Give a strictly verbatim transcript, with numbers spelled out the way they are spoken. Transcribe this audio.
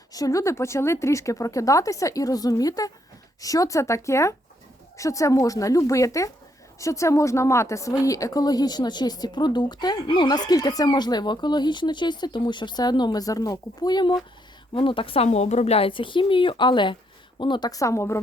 Що люди почали трішки прокидатися і розуміти, що це таке, що це можна любити, що це можна мати свої екологічно чисті продукти. Ну, наскільки це можливо екологічно чисті, тому що все одно ми зерно купуємо, воно так само обробляється хімією, але воно так само обробляється.